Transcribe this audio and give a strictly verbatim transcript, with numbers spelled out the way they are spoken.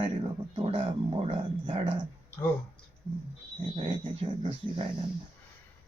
लोक तोडा मोडा झाडा. हो. हे काय, याच्याशिवाय दुसरी काय धंदा.